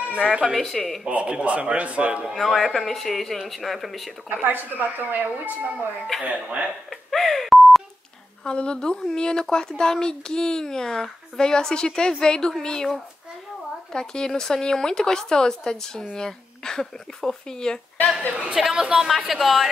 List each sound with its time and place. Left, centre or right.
0.0 s speech: centre
0.6 s speech: centre
1.4 s a man's voice: right
2.3 s speech: centre
4.3 s a man's voice: right
7.1 s beep: centre
8.5 s speech: centre
13.9 s speech: centre
18.5 s a woman's voice: centre